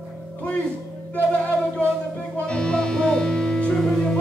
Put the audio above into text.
Please, never ever go on the big one at Blackpool. Tripping your